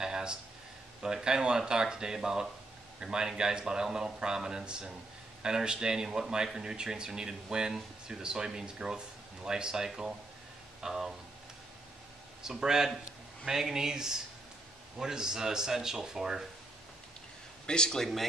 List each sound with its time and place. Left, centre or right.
0.0 s a sound: centre
1.0 s speech: centre
12.4 s speech: centre
17.6 s speech: centre